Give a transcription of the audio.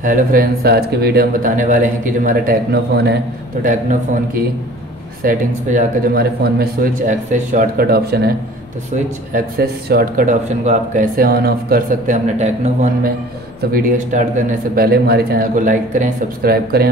Hello friends, आज के video में बताने वाले हैं कि जो हमारा टेक्नो फ़ोन है तो टेक्नो फ़ोन की सेटिंग्स पे जाकर जो हमारे फ़ोन में switch access shortcut option है, तो switch access shortcut option को आप कैसे ऑन ऑफ कर सकते हैं अपने टेक्नो फ़ोन में। तो वीडियो स्टार्ट करने से पहले हमारे चैनल को लाइक करें, सब्सक्राइब करें।